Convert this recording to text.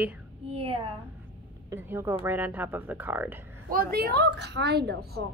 Yeah. And he'll go right on top of the card. Well, they all kind of.